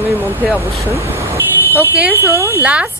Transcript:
মধ্যে অবশ্যই। Okay, so last